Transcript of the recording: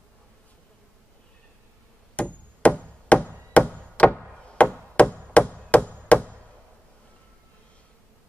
(no speech)